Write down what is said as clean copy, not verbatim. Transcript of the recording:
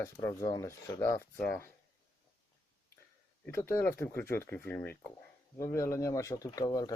Sprawdzony sprzedawca. I to tyle w tym króciutkim filmiku. Za wiele nie ma się o tych kabelkach.